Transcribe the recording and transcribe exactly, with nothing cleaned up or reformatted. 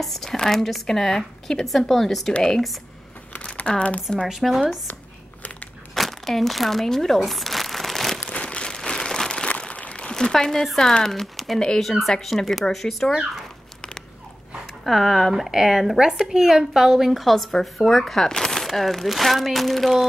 I'm just gonna keep it simple and just do eggs, um, some marshmallows, and chow mein noodles. You can find this um, in the Asian section of your grocery store. Um, and the recipe I'm following calls for four cups of the chow mein noodle.